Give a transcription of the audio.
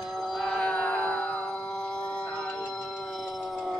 Ah.